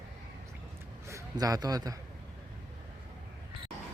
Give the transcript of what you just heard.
जातो आता.